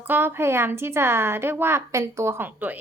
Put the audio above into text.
ก็พยายามที่จะเรียกว่าเป็นตัวของตัว